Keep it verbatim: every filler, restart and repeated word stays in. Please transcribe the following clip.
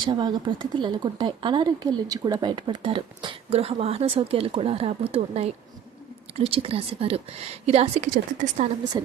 ఆశావాహ పరిస్థితులు నెలకొంటాయి. అనారోగ్యాల నుంచి కూడా బయటపడతారు. గృహ వాహన సౌకర్యాలు కూడా రాబోతూ ఉన్నాయి. వృశ్చిక రాశి వారు ఈ రాశికి చతుర్థ స్థానంలో.